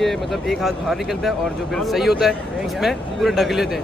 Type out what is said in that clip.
मतलब एक हाथ बाहर निकलता है और जो फिर सही होता है उसमें पूरा ढक लेते हैं।